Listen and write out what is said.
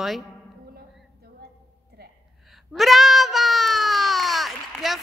Poi. 1, 2, 3. Brava! Abbiamo